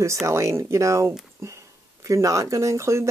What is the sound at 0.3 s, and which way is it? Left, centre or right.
Speech, right.